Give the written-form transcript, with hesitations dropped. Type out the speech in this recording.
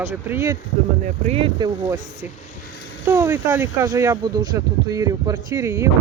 Каже, приїдьте до мене, приїдьте в гості. То Віталій каже, я буду вже тут у Ірі в квартирі, Ігор.